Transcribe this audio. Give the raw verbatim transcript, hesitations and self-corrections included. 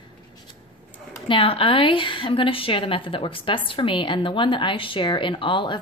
Now I am gonna share the method that works best for me and the one that I share in all of